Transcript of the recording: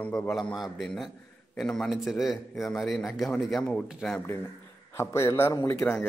ரொம்ப பலமா அப்படின்னு, என்னை மன்னிச்சிரு, இதை மாதிரி நான் கவனிக்காமல் விட்டுட்டேன் அப்படின்னு. அப்போ எல்லாரும் முழிக்கிறாங்க.